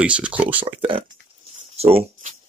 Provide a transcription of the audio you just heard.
Places close like that. So.